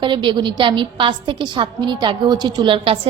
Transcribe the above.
বেগুনিটা আমি 5 থেকে 7 মিনিট আগে হচ্ছে চুলার কাছে।